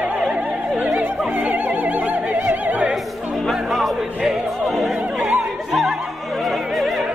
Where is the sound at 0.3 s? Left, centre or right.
Right.